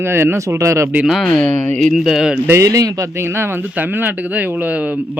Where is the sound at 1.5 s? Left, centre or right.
Left.